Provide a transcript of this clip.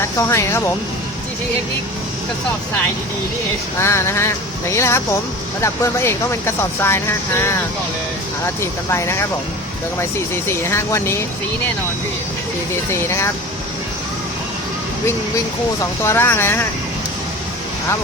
ยัดเข้าให้นะครับผม GTX นี่กระสอบทรายดีๆนี่เอง นะฮะอย่างนี้แหละครับผมระดับเพื่อนพระเอกต้องเป็นกระสอบทรายนะฮะ บอกเลย เราถีบกันไปนะครับผมเดินกันไป444นะฮะงวดนี้ สีแน่นอนพี่ 444นะครับ วิ่งวิ่งคู่ 2 ตัวร่างเลยนะฮะ ครับ.